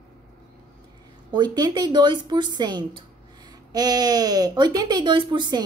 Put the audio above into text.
82%. 82%